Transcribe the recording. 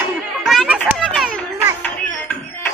गाणं सुरू केलं.